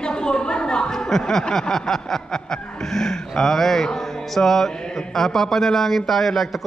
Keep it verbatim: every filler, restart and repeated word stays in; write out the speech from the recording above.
Okay. So, uh, papanalangin tayo. Like to.